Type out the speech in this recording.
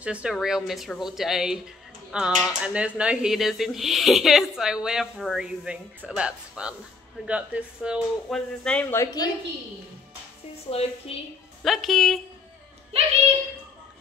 Just a real miserable day. And there's no heaters in here, so we're freezing. So that's fun. We got this little, what is his name? Loki? Loki. This is Loki. Loki! Loki!